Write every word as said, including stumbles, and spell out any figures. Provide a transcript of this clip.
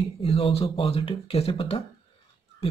is also positive. कैसे पता?